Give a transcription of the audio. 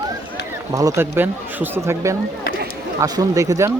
ভালো থাকবেন, সুস্থ থাকবেন, আসুন দেখে যান।